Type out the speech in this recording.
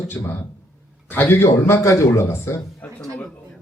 지만 가격이 얼마까지 올라갔어요? 8,500.